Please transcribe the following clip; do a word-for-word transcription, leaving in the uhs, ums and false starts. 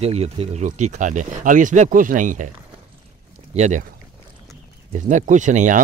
ये फिर रोटी खा लें। अब इसमें कुछ नहीं है, ये देखो इसमें कुछ नहीं है।